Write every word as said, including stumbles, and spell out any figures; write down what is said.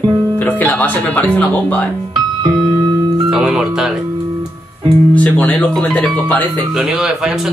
Pero es que la base me parece una bomba, ¿eh? Está muy mortal, ¿eh? Se pone en los comentarios qué os parece. Lo único que fallan son